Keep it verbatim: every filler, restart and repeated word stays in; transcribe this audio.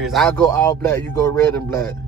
I go all black, you go red and black.